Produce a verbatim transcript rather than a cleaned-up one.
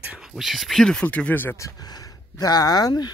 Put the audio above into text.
Which is beautiful to visit. Then.